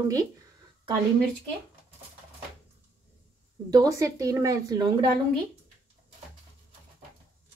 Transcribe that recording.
काली मिर्च के 2 से 3 मैं लौंग डालूंगी।